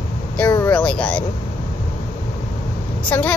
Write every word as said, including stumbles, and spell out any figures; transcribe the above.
They're really good. Sometimes.